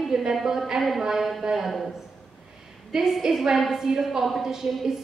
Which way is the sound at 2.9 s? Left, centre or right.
Centre.